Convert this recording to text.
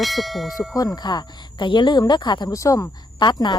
สุผู้สุคนค่ะก็อย่าลืมเด้อค่ะท่านผู้ชม ตัดหน้า